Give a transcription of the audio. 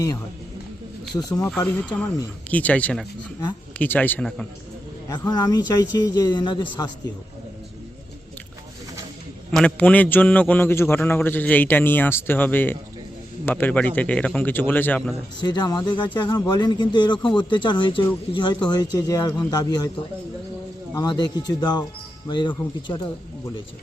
মেয়ে হয়, সুষমা পাড়ি হচ্ছে আমার মেয়ে। কি চাইছেন এখন? হ্যাঁ, কি চাইছেন এখন? এখন আমি চাইছি যে এনাদের শাস্তি হোক। মানে পণের জন্য কোনো কিছু ঘটনা ঘটেছে যে এইটা নিয়ে আসতে হবে বাপের বাড়ি থেকে, এরকম কিছু বলেছে আপনাদের? সেটা আমাদের কাছে এখন বলেন, কিন্তু এরকম অত্যাচার হয়েছে, কিছু হয়তো হয়েছে যে এখন দাবি হয়তো আমাদের কিছু দাও বা এরকম কিছু একটা বলেছে।